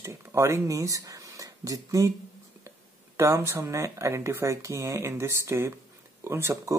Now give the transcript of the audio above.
Step. ORing means जितनी terms हमने identify की हैं in this step उन सबको।